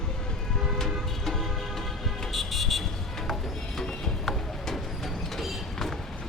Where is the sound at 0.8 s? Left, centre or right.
Centre.